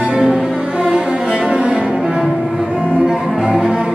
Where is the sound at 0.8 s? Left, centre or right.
Right.